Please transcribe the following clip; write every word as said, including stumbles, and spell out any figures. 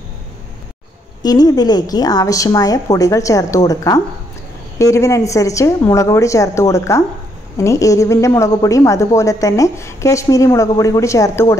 ഇനി ഇതിലേക്ക് ആവശ്യമായ പൊടികൾ ചേർത്ത് കൊടുക്കാം. എരിവിനനുസരിച്ച് മുളക് പൊടി ചേർത്ത് കൊടുക്കാം. ഇനി എരിവിന്റെ മുളക് പൊടിയും അതുപോലെ തന്നെ കാശ്മീരി മുളക് പൊടി കൂടി ചേർത്ത് കൊടു.